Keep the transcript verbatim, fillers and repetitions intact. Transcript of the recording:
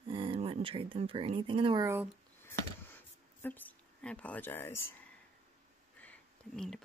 And wouldn't trade them for anything in the world. Oops, I apologize. Didn't mean to.